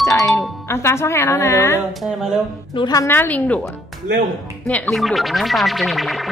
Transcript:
ใจลูกอ่ะตาช่อแฮแล้วนะ เร็วใช่มาเร็ว หนูทำหน้าลิงดุอะ เร็ว เนี่ยลิงดุหน้าตาเป็นอย่างเงี้ย